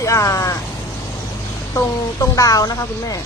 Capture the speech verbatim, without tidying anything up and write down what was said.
อ่า ตรงตรงดาวนะคะ คุณแม่